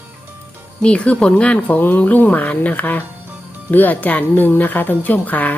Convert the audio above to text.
นี่คือผลงานของลุงหมานนะคะ หรืออาจารย์หนึ่งนะคะท่านผู้ชมค่ะ